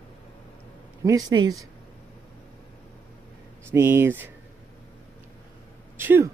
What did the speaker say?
Give me a sneeze. Sneeze. Chew.